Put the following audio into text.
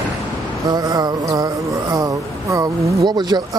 What was your